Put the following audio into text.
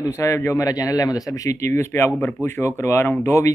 दूसरा जो मेरा चैनल है मुदस्सर बशीर टीवी, उस पर आपको भरपूर शौक करवा रहा हूँ। 2 वीक।